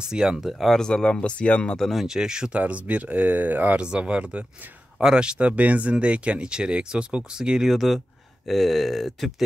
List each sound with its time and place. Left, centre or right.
0.1 s speech: centre
0.7 s speech: centre
1.8 s speech: centre
2.0 s speech: centre
2.5 s speech: right
3.8 s speech: centre
7.7 s speech: centre